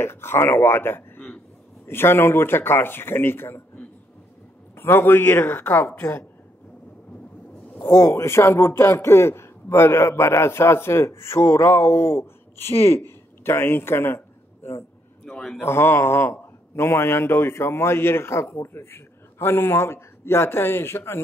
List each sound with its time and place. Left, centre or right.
0.0 s speech: left
4.7 s speech: left
7.8 s a man's voice: left